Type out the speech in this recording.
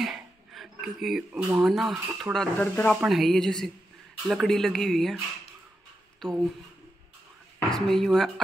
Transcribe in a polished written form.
क्योंकि वहाँ ना थोड़ा दरदरापन है, ये जैसे लकड़ी लगी हुई है, तो इसमें यूँ है।